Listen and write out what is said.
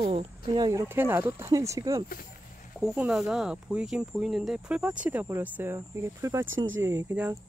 그냥 이렇게 놔뒀더니 지금 고구마가 보이긴 보이는데 풀밭이 되어버렸어요. 이게 풀밭인지 그냥.